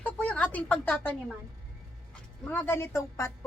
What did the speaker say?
Ito po yung ating pagtataniman. Mga ganitong pot po.